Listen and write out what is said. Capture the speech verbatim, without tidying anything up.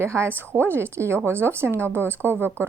Зберігає схожість, і його зовсім не обов'язково використовувати.